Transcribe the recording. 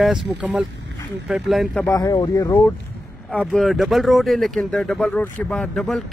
Gas मुकम्मल pipeline तबाह है और ये रोड अब डबल रोड है, लेकिन डबल रोड के बाद डबल।